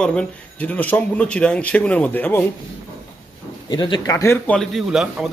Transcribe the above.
পারবেন, যেটা হলো সম্পূর্ণ চিরাং সেগুনের মধ্যে। এবং এটা যে কাঠের কোয়ালিটিগুলো আমাদের।